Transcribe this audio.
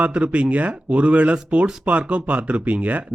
பார்த்துருப்பீங்க, ஒருவேளை ஸ்போர்ட்ஸ் பார்க்கும் பார்த்துருப்பீங்க.